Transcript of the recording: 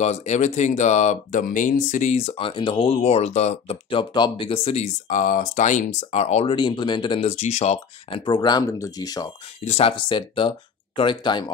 Because everything, the main cities in the whole world, the top biggest cities times are already implemented in this Gshock and programmed into Gshock. You just have to set the correct time.